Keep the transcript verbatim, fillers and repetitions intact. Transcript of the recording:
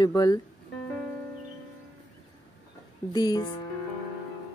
These.